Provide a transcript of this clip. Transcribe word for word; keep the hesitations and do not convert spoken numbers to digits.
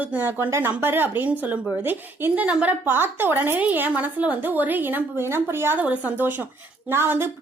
கொண்ட நம்பரு அப்படின்னு சொல்லும்பொழுது இந்த நம்பரை பார்த்த உடனே என் மனசில் வந்து ஒரு இனம் இனம் புரியாத ஒரு சந்தோஷம். நான் வந்து.